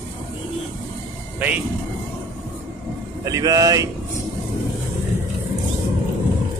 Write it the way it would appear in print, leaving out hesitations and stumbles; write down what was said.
भाई, अली भाई।